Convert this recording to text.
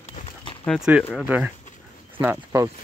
That's it right there. It's not supposed to.